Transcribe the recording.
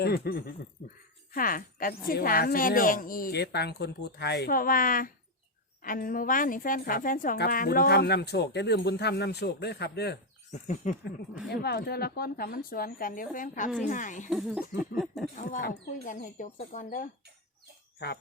ค่ะก็สิถามแม่แดงอีก เจ๊ตังคนภูไทย เพราะว่า อันเมื่อวานนี่แฟนคลับแฟนสอง กับ วานโล บุญธรรมนำโชคจะลืมบุญธรรมนำโชคด้วยครับเด้อ เดี๋ยวเบาเธอละคนค่ะมันสวนกันเดี๋ยวแฟนคลับสิหายเอาเว้าคุยกันให้จบสะก่อนเด้อ ครับ